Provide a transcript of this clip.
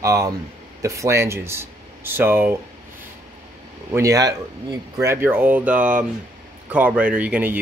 the flanges. So when you grab your old carburetor you're going to